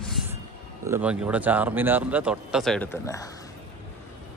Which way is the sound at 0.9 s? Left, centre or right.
Centre.